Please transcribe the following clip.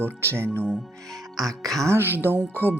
Czynu, a każdą kobietę.